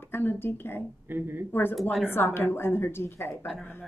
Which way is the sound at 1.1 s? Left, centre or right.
Right.